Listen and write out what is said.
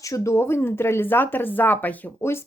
Чудовий нейтралізатор запахів. Ось.